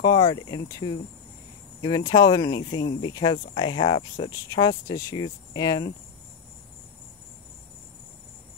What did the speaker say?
Guard and to even tell them anything because I have such trust issues and.